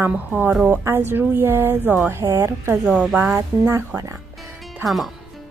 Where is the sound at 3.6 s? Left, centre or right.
Right.